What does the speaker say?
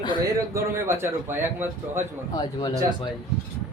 করো, এর গরমে বাঁচার উপায় একমাত্র হজমোলা। হজমোলার উপায়।